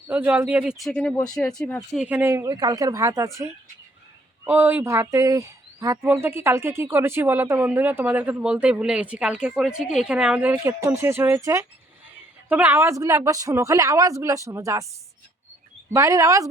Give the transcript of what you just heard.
তো জল দিয়ে দিচ্ছি, এখানে বসে আছি, ভাবছি এখানে ওই কালকের ভাত আছে, ওই ভাতে ভাত বলতে কি কালকে কি করেছি বলো তো বন্ধুরা, তোমাদেরকে তো বলতেই ভুলে গেছি। কালকে করেছি কি, এখানে আমাদের কীর্তন শেষ হয়েছে। তোমরা আওয়াজগুলো একবার শোনো, খালি আওয়াজগুলো শোনো, জাস্ট বাইরের আওয়াজ।